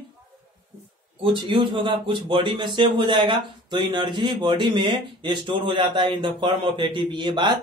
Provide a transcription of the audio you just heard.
कुछ यूज होगा, कुछ बॉडी में सेव हो जाएगा, तो एनर्जी बॉडी में स्टोर हो जाता है in the form of ATP। ये बात।